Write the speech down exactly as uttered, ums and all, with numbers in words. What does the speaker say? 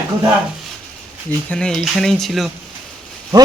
কোথায়? এইখানে, এইখানেই ছিল।